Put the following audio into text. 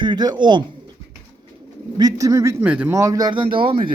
Tüyde 10. Bitti mi bitmedi. Mavilerden devam edelim.